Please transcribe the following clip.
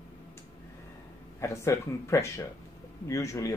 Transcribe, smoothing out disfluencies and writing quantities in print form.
at a certain pressure, usually